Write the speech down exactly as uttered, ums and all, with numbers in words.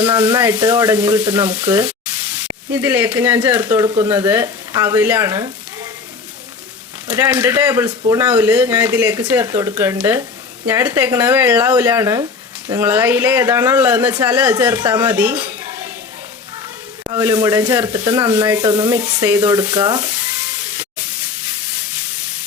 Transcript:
നന്നായിട്ട് ഉടഞ്ഞു കിട്ടും നമുക്ക്. ഇതിലേക്ക് ഞാൻ ചേർത്ത് കൊടുക്കുന്നത് അവിലാണ്. രണ്ട് ടേബിൾ സ്പൂൺ അവല് ഞാൻ ഇതിലേക്ക് ചേർത്ത് കൊടുക്കുന്നുണ്ട്. ഞാൻ എടുത്തേക്കണത് വെള്ള അവലാണ്. നിങ്ങളെ കയ്യിൽ ഏതാണുള്ളതെന്ന് വെച്ചാൽ അത് ചേർത്താൽ മതി. അവലും കൂടെ ചേർത്തിട്ട് നന്നായിട്ടൊന്ന് മിക്സ് ചെയ്ത് കൊടുക്കുക.